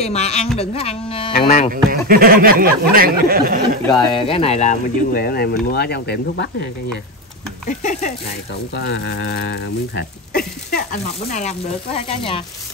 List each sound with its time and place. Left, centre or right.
0.0 s speech: left
1.7 s speech: right
3.8 s speech: centre; by 6.7 s left
8.7 s speech: left; by 12.4 s centre